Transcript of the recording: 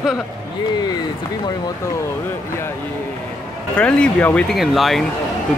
Yay, it's a bit Morimoto. Yeah. Currently, we are waiting in line to